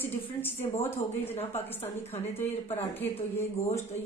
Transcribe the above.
Different चीजें बहुत हो गई जनाब पाकिस्तानी खाने, तो ये पराठे, तो ये गोश्त, तो।